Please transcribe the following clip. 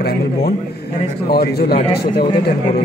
Lacrimal bone, और जो largest होता है वो होता है टेम्पोरल।